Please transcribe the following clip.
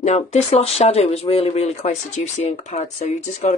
Now, this Lost Shadow is really, really quite a juicy ink pad, so you just got to